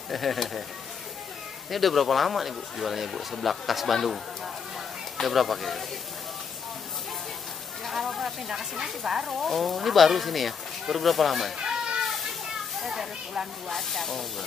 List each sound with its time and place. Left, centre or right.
0.1 s speech: centre
1.7 s speech: centre
5.2 s speech: centre
7.8 s a sound: centre
8.2 s speech: centre
9.4 s speech: centre
11.5 s children playing: right
12.9 s speech: centre
13.7 s speech: centre